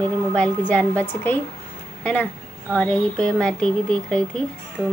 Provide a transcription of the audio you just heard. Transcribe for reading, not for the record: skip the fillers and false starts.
मेरे मोबाइल की जान बच गई है ना। और यहीं पे मैं टीवी देख रही थी, तो।